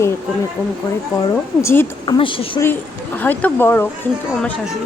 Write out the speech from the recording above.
এরকম এরকম করে করো। যেহেতু আমার শাশুড়ি হয়তো বড়, কিন্তু আমার শাশুড়ি।